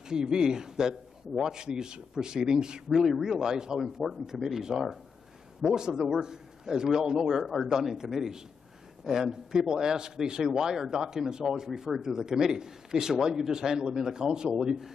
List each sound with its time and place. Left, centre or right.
0.1 s a man's voice: centre